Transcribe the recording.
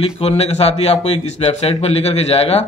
Click करने के साथ ही आपको एक इस वेबसाइट पर लेकर के जाएगा।